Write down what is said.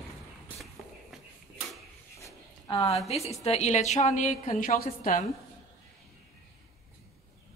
This is the electronic control system.